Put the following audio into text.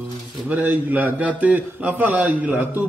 C'est vrai, il a gâté, l'enfant là, il a tout.